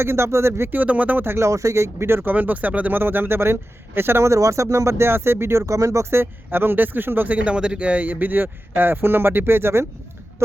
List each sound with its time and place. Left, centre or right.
0.0 s speech: right
0.7 s speech: right
1.2 s a man's voice: right
1.5 s speech: right
2.3 s speech: right
3.0 s a man's voice: right
4.3 s speech: right
5.6 s speech: right
6.1 s a man's voice: right
7.4 s a man's voice: centre; by 9.8 s right